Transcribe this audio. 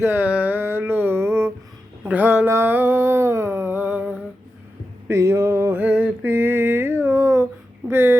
গেল ঢালা। প্রিয় হে প্রিয়।